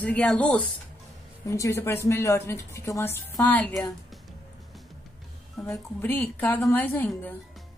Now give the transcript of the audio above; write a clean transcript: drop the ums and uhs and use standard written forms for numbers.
Desliguei a luz, pra gente ver se aparece melhor, tá vendo que fica umas falhas. Vai cobrir, caga mais ainda.